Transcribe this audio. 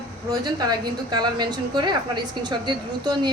প্রয়োজন তারা কিন্তু কালার মেনশন করে আপনার স্ক্রিনশট দিয়ে দ্রুত নিয়ে।